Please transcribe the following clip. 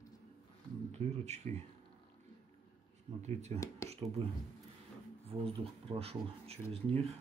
Дырочки. Смотрите, чтобы воздух прошел через них.